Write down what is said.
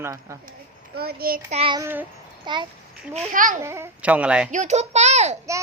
นะอ่ะ กดติดตาม ช่อง ช่องอะไร ยูทูบเบอร์